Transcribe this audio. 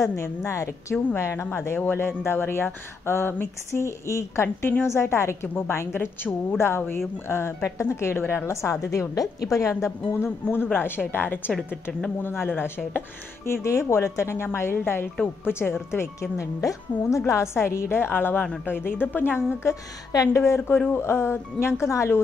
നിന്ന് അരയ്ക്കും വേണം. അതേപോലെ എന്താ പറയുക, മിക്സി ഈ കണ്ടിന്യൂസ് ആയിട്ട് അരയ്ക്കുമ്പോൾ ഭയങ്കര ചൂടാവുകയും പെട്ടെന്ന് കേടുവരാനുള്ള സാധ്യതയുണ്ട്. ഇപ്പോൾ ഞാൻ എന്താ മൂന്ന് പ്രാവശ്യമായിട്ട് അരച്ചെടുത്തിട്ടുണ്ട്, 3-4 പ്രാവശ്യമായിട്ട്. ഇതേപോലെ തന്നെ ഞാൻ മൈൽഡായിട്ട് ഉപ്പ് ചേർത്ത് വെക്കുന്നുണ്ട്. 3 ഗ്ലാസ് അരിയുടെ അളവാണ് കേട്ടോ ഇത്. ഇതിപ്പോൾ ഞങ്ങൾക്ക് രണ്ടുപേർക്കൊരു ഞങ്ങൾക്ക് 4